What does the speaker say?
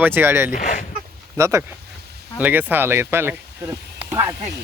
बाबाची गाडी आली. जातं का लगेच? हा, लगेच पाहिलं का?